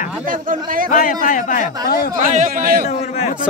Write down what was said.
पायो पायो पायो। पायो।